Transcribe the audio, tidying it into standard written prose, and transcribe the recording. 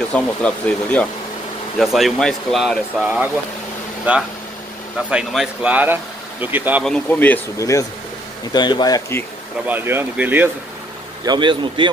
Eu só mostrar pra vocês ali, ó. Já saiu mais clara essa água, tá? Tá saindo mais clara do que tava no começo, beleza? Então ele vai aqui trabalhando, beleza? E ao mesmo tempo